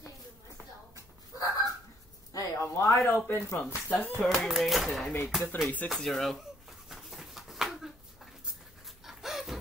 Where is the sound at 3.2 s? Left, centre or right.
Left.